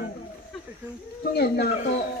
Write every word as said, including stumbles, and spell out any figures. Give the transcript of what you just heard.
Thungen na to.